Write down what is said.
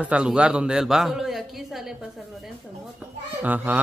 Hasta el lugar donde él va. Solo de aquí sale para San Lorenzo en moto. Ajá.